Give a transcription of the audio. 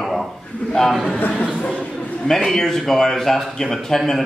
Well. Many years ago, I was asked to give a 10-minute